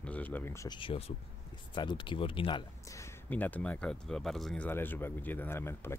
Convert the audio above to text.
Rzecz dla większości osób jest calutki w oryginale. Mi na tym akurat bardzo nie zależy, bo jak będzie jeden element.